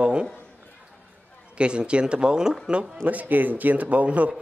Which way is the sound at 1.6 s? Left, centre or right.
Right.